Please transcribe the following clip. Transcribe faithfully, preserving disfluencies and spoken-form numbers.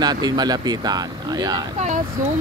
Natin malapitan. Ayan. Zoom.